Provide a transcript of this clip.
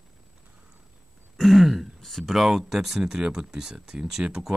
Se pravi, tebi se ni treba podpisati. In če je.